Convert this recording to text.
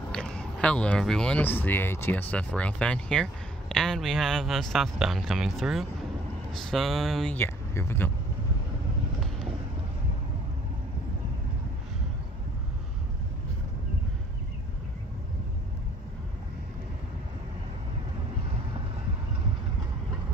Hello everyone, this is the ATSF Railfan here, and we have a southbound coming through. So yeah, here we go.